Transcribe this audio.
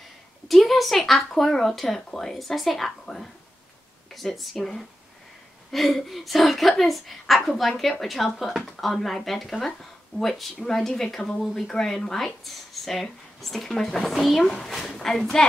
Do you guys say aqua or turquoise? I say aqua because it's, you know. So I've got this aqua blanket which I'll put on my bed cover, which my duvet cover will be grey and white, so sticking with my theme. And then